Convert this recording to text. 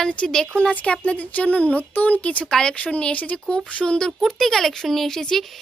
জানাচ্ছি। দেখুন, আজকে আপনাদের জন্য নতুন কিছু কালেকশন নিয়ে এসেছি, খুব সুন্দর কুর্তি কালেকশন নিয়ে এসেছি।